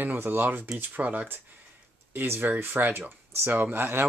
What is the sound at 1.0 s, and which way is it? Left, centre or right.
Speech, right.